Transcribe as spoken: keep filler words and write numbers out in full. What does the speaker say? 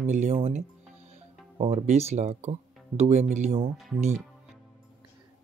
Milione और बीस लाख को due milioni।